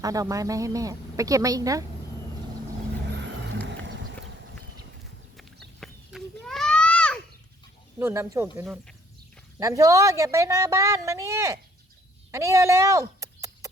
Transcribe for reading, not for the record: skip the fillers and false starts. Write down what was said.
เอาดอกไม้มาให้แม่ ไปเก็บมาอีกนะ นุ่นน้ำโชคอยู่นุ่น น้ำโชคอย่าไปหน้าบ้านมานี่ อันนี้เร็วๆ